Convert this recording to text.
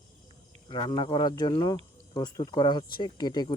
রান্না করার জন্য প্রস্তুত করা হচ্ছে, কেটে।